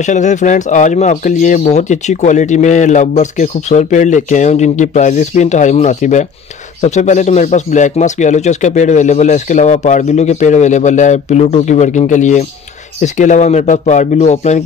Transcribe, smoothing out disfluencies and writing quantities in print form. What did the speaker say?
माशाअल्लाह से फ्रेंड्स, आज मैं आपके लिए बहुत ही अच्छी क्वालिटी में लव बर्ड्स के खूबसूरत पेड़ लेके आया हूँ, जिनकी प्राइसेस भी इंतहाई मुनासिब है। सबसे पहले तो मेरे पास black mask yellow chest का पेड़ अवेलेबल है। इसके अलावा पार ब्लू के पेड़ अवेलेबल है ब्लू टू की वर्किंग के लिए। इसके अलावा मेरे पास पार ब्लू ऑफलाइन।